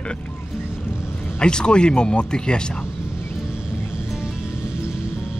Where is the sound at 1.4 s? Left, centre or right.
Left.